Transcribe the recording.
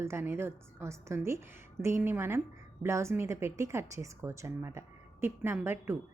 అనేది వస్తుంది. దీన్ని మనం బ్లౌజ్ మీద పెట్టి కట్ చేసుకోవచ్చు అనమాట. Tip number 2.